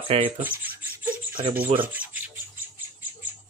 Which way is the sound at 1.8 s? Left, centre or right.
Centre.